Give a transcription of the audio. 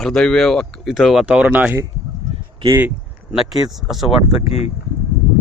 हृदय इथं वातावरण आहे की नक्कीच असं वाटतं की.